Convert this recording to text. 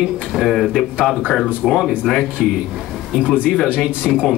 Deputado Carlos Gomes, né, que inclusive a gente se encontrou.